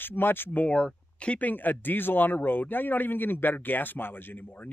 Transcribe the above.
Much more keeping a diesel on the road. Now you're not even getting better gas mileage anymore. And